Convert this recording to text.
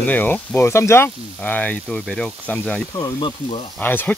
좋네요. 뭐 쌈장? 아이 또 매력 쌈장. 털 얼마 푼 거야? 아,